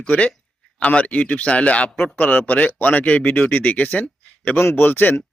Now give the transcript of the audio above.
করে আমার ইউটিউব চ্যানেলে আপলোড করার পরে অনেকে এই ভিডিওটি দেখেছেন এবং বলছেন।